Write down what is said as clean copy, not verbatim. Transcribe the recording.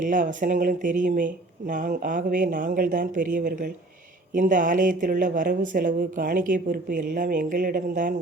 எல்லா வசனங்களும் தெரியுமே. ஆகவே நாங்கள் தான் பெரியவர்கள். இந்த ஆலயத்திலுள்ள வரவு செலவு காணிக்கை பொறுப்பு எல்லாம் எங்களிடம்தான்.